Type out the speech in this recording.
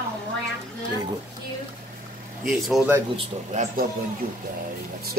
All wrapped up. Very good. Cute. Yes, all that good stuff. Wrapped up and cute. You got